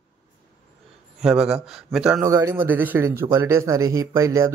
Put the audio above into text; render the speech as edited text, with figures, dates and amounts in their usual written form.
हे बघा मित्रांनो, गाडीमध्ये जे शेळींची क्वालिटी असणार आहे ही पहिल्या.